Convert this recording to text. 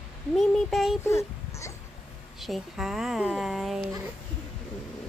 Mimi baby. Say hi.